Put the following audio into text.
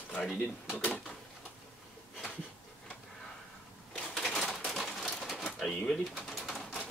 I already did. Look at it. Are you ready?